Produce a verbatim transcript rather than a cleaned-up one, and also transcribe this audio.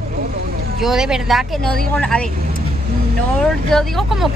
Yo de verdad que no digo nada. A ver, no lo digo como que.